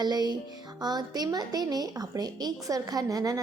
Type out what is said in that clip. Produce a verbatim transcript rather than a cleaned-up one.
લઈ તેમાં તેને આપણે એક સરખા નાના.